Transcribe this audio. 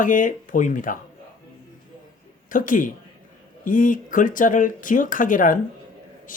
보입니다. 특히 이 글자를 기억하게란.